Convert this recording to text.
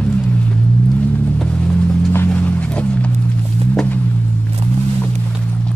(no speech)